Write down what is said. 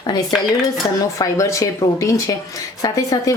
અને સેલ્યુલોઝ નામનું ફાઇબર છે, પ્રોટીન છે, સાથે સાથે.